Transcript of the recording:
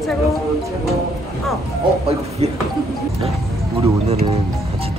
최고. 어, 이거 미안. 우리 오늘은 같이.